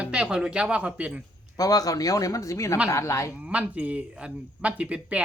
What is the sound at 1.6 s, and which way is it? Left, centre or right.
Speech, left.